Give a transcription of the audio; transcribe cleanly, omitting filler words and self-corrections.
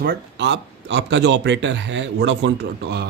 आपका जो ऑपरेटर है वोडाफोन।